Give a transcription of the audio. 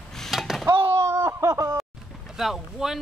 Oh! About 1